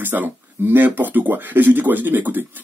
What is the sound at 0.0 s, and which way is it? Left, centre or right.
Speech, right.